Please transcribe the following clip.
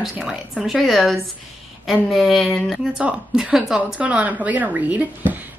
I just can't wait. So I'm gonna show you those. And then I think that's all. That's all that's going on. I'm probably gonna read.